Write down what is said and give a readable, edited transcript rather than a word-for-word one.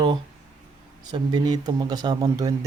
San Benito, mag-asawang Duwende.